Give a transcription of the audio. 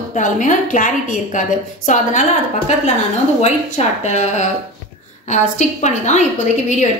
Clarity இருக்காது. So அதனால் அது பக்கத்தில் நான் வந்து ஒயிட் சார்ட்டை ஸ்டிக் பண்ணி தான் இப்போதைக்கு வீடியோ.